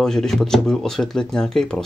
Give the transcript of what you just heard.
Že když potřebuju osvětlit nějaký prostor,